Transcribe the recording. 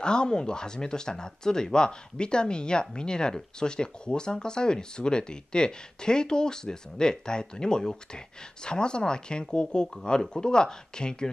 アーモンドをはじめとしたナッツ類はビタミンやミネラル、そして抗酸化作用に優れていて、低糖質ですのでダイエットにも良くて、様々な健康効果があることが研究の